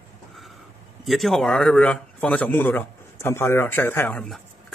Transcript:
也挺好玩，是不是？放到小木头上，他们趴在这儿晒个太阳什么的。